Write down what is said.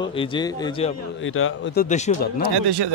এই যে এটা ওই তো দেশীয় জাত না? হ্যাঁ, দেশীয়।